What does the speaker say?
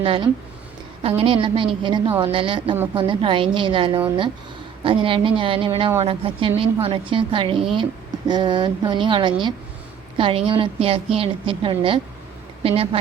എന്നാലും അങ്ങനെ ഇരുന്നപ്പോൾ എനിക്കൊരു തോന്നൽ, നമുക്കൊന്ന് ട്രൈ ചെയ്താലോ എന്ന്. അതിനായിട്ട് ഞാനിവിടെ ഉണക്കച്ചെമ്മീൻ കുറച്ച് കഴുകി തൊലി കളഞ്ഞ് കഴുകി വൃത്തിയാക്കി എടുത്തിട്ടുണ്ട്. പിന്നെ.